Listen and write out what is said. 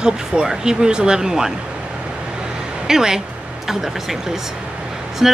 Hoped for. Hebrews 11:1. Anyway, hold that for a second, please. So